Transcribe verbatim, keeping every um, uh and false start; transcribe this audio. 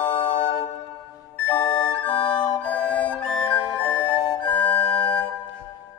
(no speech)